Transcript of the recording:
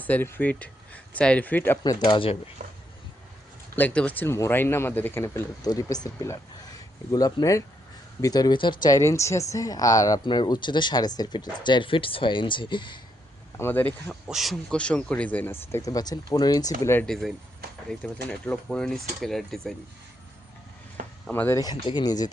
4 fit 4 fit আপনার দেওয়া যাবে। দেখতে পাচ্ছেন মোরাইন আমাদের এখানে পিলার, তৈরি পিসের পিলার। এগুলো আপনার ভিতর ভিতর 4 ইঞ্চি আছে, আর আপনার উচ্চতা 4.5 fit, 4 fit 6 ইঞ্চি। আমাদের এখানে অসংখ্য অসংখ্য ডিজাইন আছে। দেখতে পাচ্ছেন 15 ইঞ্চি পিলার ডিজাইন, দেখতে পাচ্ছেন এটা হলো 15 ইঞ্চি পিলার ডিজাইন। আমাদের এখান থেকে নিয়ে যেতে।